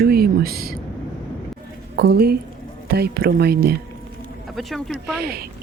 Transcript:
Чуємось, коли та й промайне. А почем тюльпаны?